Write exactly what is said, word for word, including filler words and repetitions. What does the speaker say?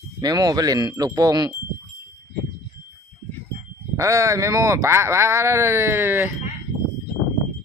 เมโมไปเล่นลูกโป่ง เอ้ยเมโมปะปะปะ